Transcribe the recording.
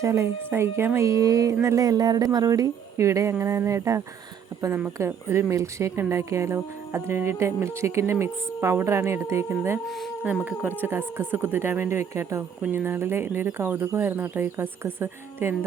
അല്ലേ, സഹിക്കാൻ വയ്യേ എന്നല്ലേ എല്ലാവരുടെയും മറുപടി. ഇവിടെ അങ്ങനെ തന്നെ കേട്ടോ. അപ്പോൾ നമുക്ക് ഒരു മിൽക്ക് ഷേക്ക് ഉണ്ടാക്കിയാലോ? അതിന് വേണ്ടിയിട്ട് മിൽക്ക് ഷേക്കിന്റെ മിക്സ് പൗഡറാണ് എടുത്തേക്കുന്നത്. നമുക്ക് കുറച്ച് കസ്കസ് കുതിരാൻ വേണ്ടി വെക്കാം കേട്ടോ. കുഞ്ഞുനാളിലെ എന്റെ ഒരു കൗതുകമായിരുന്നു കേട്ടോ ഈ കസ്കസ്. ഇത്.